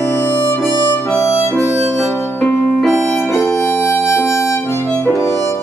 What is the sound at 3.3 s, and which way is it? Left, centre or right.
Music, left.